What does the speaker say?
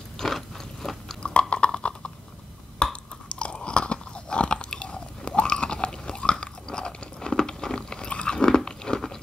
(no speech)